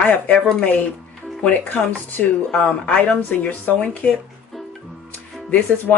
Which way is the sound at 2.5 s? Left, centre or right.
Left.